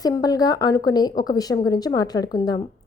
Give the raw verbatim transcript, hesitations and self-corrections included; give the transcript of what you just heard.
సింపుల్గా అనుకునే ఒక విషయం గురించి మాట్లాడుకుందాం.